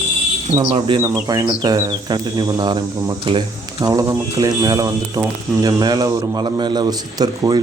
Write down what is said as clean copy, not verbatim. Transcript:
நம்ம அப்படியே நம்ம பயணத்தை கண்டினியூ பண்ண ஆரம்பிப்போம் மக்களே. அவ்வளோதான் மக்களே, மேலே வந்துட்டோம். இங்கே மேலே ஒரு மலை மேலே ஒரு சித்தர் கோயில்.